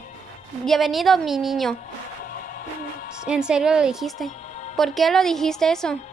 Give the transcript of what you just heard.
Bienvenido, mi niño. ¿En serio lo dijiste? ¿Por qué lo dijiste eso?